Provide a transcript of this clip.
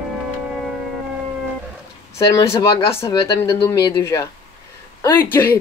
Sério, mano, essa bagaça velha tá me dando medo já. Ai, que arrepio.